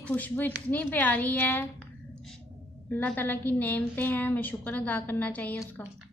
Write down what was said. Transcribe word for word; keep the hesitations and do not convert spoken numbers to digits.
खुशबू इतनी प्यारी है। अल्लाह ताला की नेमतें हैं, हमें शुक्र अदा करना चाहिए उसका।